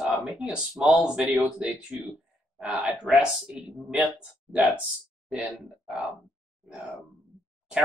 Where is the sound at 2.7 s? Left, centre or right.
Centre.